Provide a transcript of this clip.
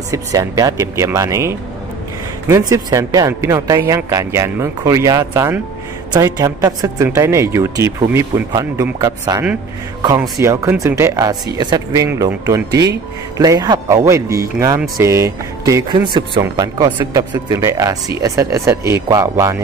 10 သႅၼ်ပျႃးတဵမ်တဵမ် ဝႃႈၼႆ။ ငိုၼ်း 10 သႅၼ်ပျႃး ဢၼ်ပီႈၼွင်ႉတႆးႁႅင်းၵၢၼ်ယၢၼ်မိူင်းၶူဝ်းရီးယႃးၸၢၼ်း ၸွႆႈထႅမ်တပ်ႉသိုၵ်းၸိုင်ႈတႆးၼႆႉ ယူႇတီႈၽူႈမီးပုၼ်ႈၽွၼ်း လုမ်းၵပ်းသၢၼ် ၶွင်ႇသီႇဢဝ်ၶိုၼ်းၸိုင်ႈတႆး RCSS ဝဵင်းလူင်တူၼ်ႈတီး လႆႈႁပ်ႉဢဝ်ဝႆႉလီငၢမ်းသေ တေၶိုၼ်းသိုပ်ႇသူင်ႇပၼ်ၵေႃႉသိုၵ်းတပ်ႉသိုၵ်းၸိုင်ႈတႆး RCSS/SSA ၵႂႃႇ ဝႃႈၼႆ။